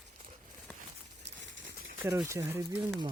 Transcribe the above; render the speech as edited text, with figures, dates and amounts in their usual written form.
Коротше, грибів нема.